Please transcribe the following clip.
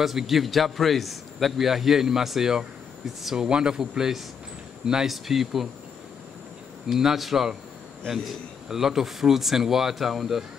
First, we give Jah praise that we are here in Maceio. It's a wonderful place, nice people, natural, and a lot of fruits and water on the